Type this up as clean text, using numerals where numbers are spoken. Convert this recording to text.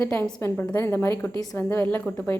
Time spend பண்ணுறது இந்த மாதிரி குட்டீஸ் வந்து வெளில கூட்டு போய்.